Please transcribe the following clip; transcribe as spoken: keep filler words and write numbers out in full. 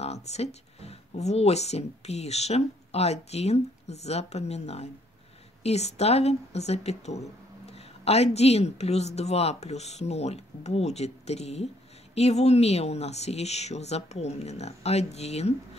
восемь пишем, один запоминаем. И ставим запятую. один плюс два плюс ноль будет три. И в уме у нас еще запомнено один.